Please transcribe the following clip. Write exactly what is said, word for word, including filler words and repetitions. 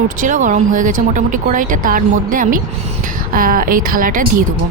উঠছিল, গরম হয়ে গেছে মোটামুটি কড়াইটা, তার মধ্যে আমি এই থালাটা দিয়ে দেবো।